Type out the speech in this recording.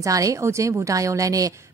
ကြတဲ့ အုတ်ကျင်းဘူတာရုံလမ်းနဲ့